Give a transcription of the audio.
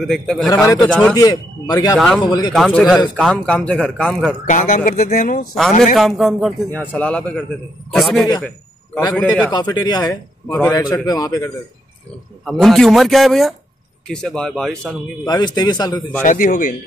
देखते घर वाले तो छोड़ दिए, मर गया बोल के। काम से घर, काम, काम से घर, काम घर। कहाँ काम करते थे? आमिर काम काम करते थे। यहाँ सलाला पे करते थे। किसमें? पे कॉफेटेरिया है वहाँ पे, रेड शर्ट पे वहाँ पे करते थे। उनकी उम्र क्या है भैया? किसे 22 साल होंगी। 22-23 साल रहते। शादी हो गई?